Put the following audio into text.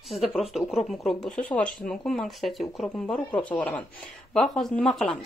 Sizda просто укроп mukrop bo'lsa, solishingiz mumkin. Man, кстати, укроп im bor, укроп solib. Va hozir nima qilamiz?